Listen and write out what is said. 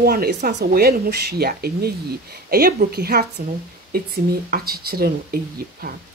No ɛsiane sɛ wɔyɛ ne ho hwee a ɛnyɛ yie. Ɛyɛ broken heart no ɛtumi akyekyere no yie paa.